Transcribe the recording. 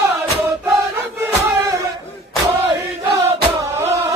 चारों तरफ है।